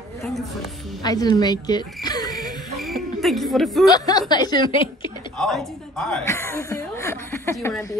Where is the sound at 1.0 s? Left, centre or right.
Centre.